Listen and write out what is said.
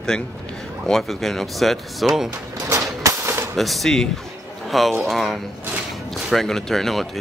Thing. My wife is getting upset, so let's see how this prank gonna turn out.